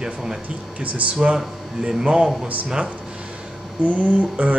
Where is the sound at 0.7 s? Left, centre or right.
Right.